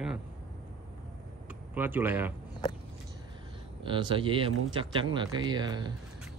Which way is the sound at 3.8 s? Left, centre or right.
Centre.